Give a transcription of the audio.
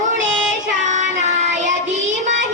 ಗುಣೇಶಾನಾಯ ಧೀಮಹಿ.